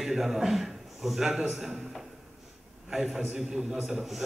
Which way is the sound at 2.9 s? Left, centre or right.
Centre.